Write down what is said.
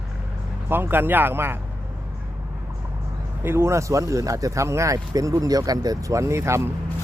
พร้อมกันยากมาก ไม่รู้นะสวนอื่นอาจจะทำง่ายเป็นรุ่นเดียวกันแต่สวนนี้ทำ